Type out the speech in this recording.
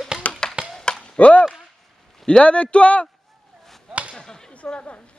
Oh! Il est avec toi? Ils sont là-bas.